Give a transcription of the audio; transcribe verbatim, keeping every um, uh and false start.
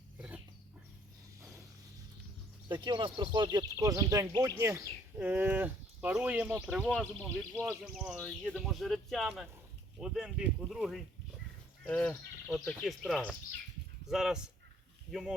Такі у нас проходять кожен день будні. Е, паруємо, привозимо, відвозимо, їдемо жеребцями в один бік, у другий. Е, от такі справи. Зараз йому.